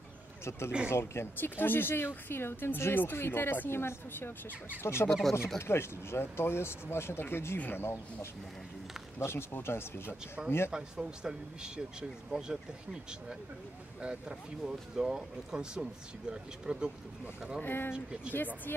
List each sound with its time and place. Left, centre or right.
0.7 s speech: right
0.9 s a woman's voice: left
10.4 s speech: centre
17.6 s a woman's voice: left
17.9 s speech: centre
18.7 s a woman's voice: left